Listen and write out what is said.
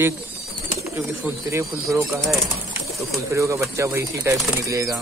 एक क्योंकि फुलथ्रो का है तो फुलथ्रो का बच्चा वही इसी टाइप से निकलेगा।